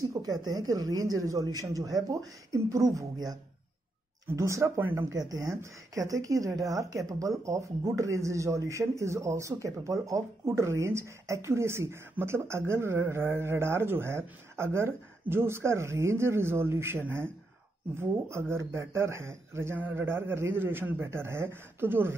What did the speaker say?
को कहते हैं कि रेंज रिजोल्यूशन जो है वो इम्प्रूव हो गया। दूसरा पॉइंट हम कहते हैं कि radar capable of good range resolution is also capable of good range accuracy। मतलब अगर रडार जो है, अगर जो उसका रेंज रिजोल्यूशन है वो अगर बेटर है, रडार का range resolution better है, तो जो